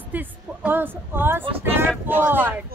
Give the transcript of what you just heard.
Osterport.